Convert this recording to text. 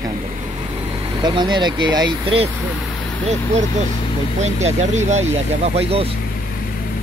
De tal manera que hay tres puertos del puente hacia arriba y hacia abajo hay dos.